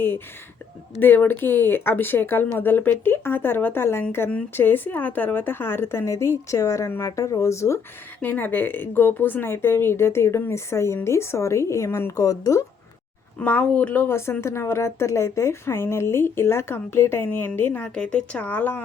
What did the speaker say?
దేవుడికి అభిషేకాలు మొదలుపెట్టి ఆ తర్వాత అలంకరణ చేసి ఆ తర్వాత హారతి అనేది ఇచ్చేవారనమాట రోజు. నేను అదే గోపూజను అయితే వీడియో తీయడం మిస్ అయ్యింది, సారీ ఏమనుకోవద్దు. మా ఊర్లో వసంత నవరాత్రులు అయితే ఫైనల్లీ ఇలా కంప్లీట్ అయినాయండి. నాకైతే చాలా.